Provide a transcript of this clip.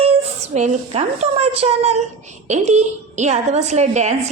Welcome to my channel. ఏంటి ఈ ఆదివాసుల డ్యాన్స్?